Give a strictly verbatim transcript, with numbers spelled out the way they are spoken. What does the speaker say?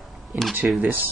into this.